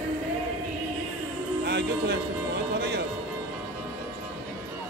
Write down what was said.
Ha, götür açtırma, para gelsin.